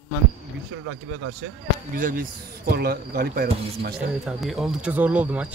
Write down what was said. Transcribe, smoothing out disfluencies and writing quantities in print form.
Güçlü rakibe karşı güzel bir skorla galip ayrıldınız maçta. Evet abi, oldukça zorlu oldu maç.